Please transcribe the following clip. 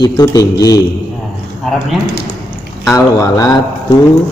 Itu tinggi. Nah, Arabnya? Al-waladu.